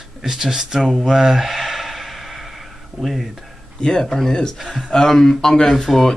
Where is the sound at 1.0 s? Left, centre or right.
Centre.